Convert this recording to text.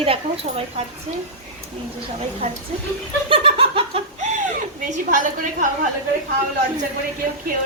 দেখো সবাই খাচ্ছে, এই যে সবাই খাচ্ছে। বেশি ভালো করে খাও, ভালো করে খাও, লজ্জা করে কেউ খেও।